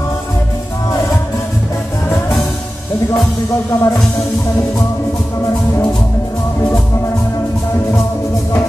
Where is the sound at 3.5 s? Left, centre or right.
Left.